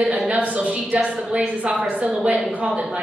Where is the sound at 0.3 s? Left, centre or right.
Right.